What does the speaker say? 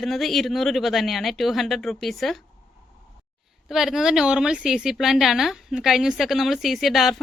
വരുന്നത് 200 രൂപ തന്നെയാണ്, 200 റുപ്പീസ്. ഇത് വരുന്നത് normal CC plant ആണ്. കഴിഞ്ഞ ദിവസമൊക്കെ നമ്മൾ CC dwarf.